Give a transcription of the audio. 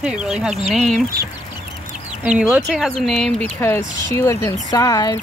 It really has a name. And Elote has a name because she lived inside.